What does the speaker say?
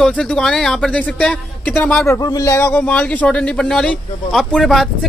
Wholesale दुकान है, यहाँ पर देख सकते हैं कितना माल भरपूर मिल जाएगा आपको, माल की शॉर्टेज नहीं पड़ने वाली। आप पूरे भारत से।